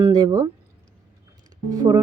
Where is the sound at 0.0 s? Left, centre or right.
Centre.